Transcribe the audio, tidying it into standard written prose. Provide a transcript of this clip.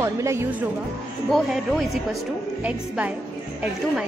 Formula use होगा वो है rho is equals to x by L2।